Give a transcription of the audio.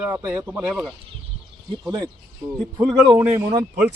आता हे तुम्हाला हे बघा, ही फुलं आहेत, ही फुलगळ होऊ नये म्हणून फळ.